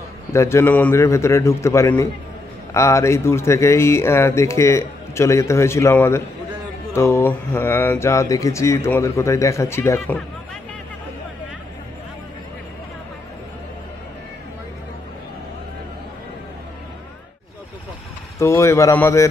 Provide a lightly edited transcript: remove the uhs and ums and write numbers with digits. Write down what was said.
যার জন্য মন্দিরের ভেতরে ঢুকতে পারিনি। আর এই দূর থেকেই দেখে চলে যেতে হয়েছিল আমাদের। তো যা দেখেছি তোমাদের কোথায় দেখাচ্ছি দেখো। তো এবার আমাদের